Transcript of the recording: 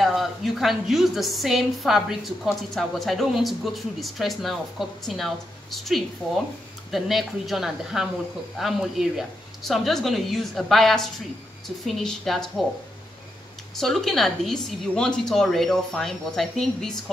You can use the same fabric to cut it out, but I don't want to go through the stress now of cutting out strip for the neck region and the armhole area. So I'm just going to use a bias strip to finish that up. So looking at this, if you want it all red, all fine, but I think this